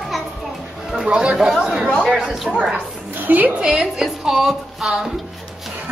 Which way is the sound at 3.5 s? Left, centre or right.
Right.